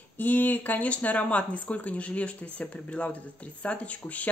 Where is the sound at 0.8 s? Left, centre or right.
Left.